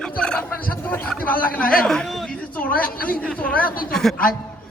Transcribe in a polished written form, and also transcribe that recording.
চোর বাটপারের সাথে তোমার থাকতে ভালো লাগে না। নিজে চোর হয়, আমি নিজে চোর হয়, তুই চোর। আয়।